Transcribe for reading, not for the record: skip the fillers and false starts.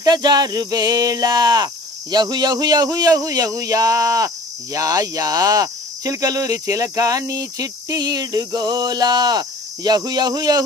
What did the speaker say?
జారు వేళ యహు యహు యహు యహు యహు yeah yeah yeah Chilakaluri Chilakani చిట్టి ఈడుగోలా యహు యహు యహు.